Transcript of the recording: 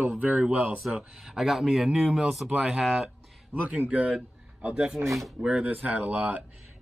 Very well. So I got me a new Mil Supply hat, looking good. I'll definitely wear this hat a lot.